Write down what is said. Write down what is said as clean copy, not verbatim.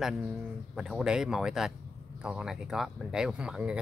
Nên mình không có để mồi tên. Còn con này thì có, mình để một mận.